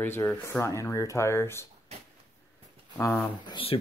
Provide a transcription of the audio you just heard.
Razor front and rear tires. Super.